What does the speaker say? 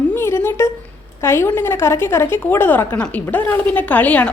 അമ്മ ഇരുന്നിട്ട് കൈ കൊണ്ടിങ്ങനെ കറക്കി കറക്കി കൂടെ തുറക്കണം. ഇവിടെ ഒരാൾ പിന്നെ കളിയാണ്.